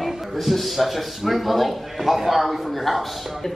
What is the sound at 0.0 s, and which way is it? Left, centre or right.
Speech, centre.